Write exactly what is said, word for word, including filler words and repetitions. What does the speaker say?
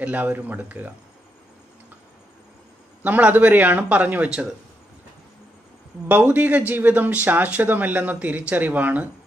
എല്ലാവരും എടുക്കുക. നമ്മൾ അതുവരെയാണ് പറഞ്ഞു വച്ചത്. ഭൗതിക ജീവിതം ശാശ്വതമല്ലെന്ന തിരിച്ചറിവാണ്.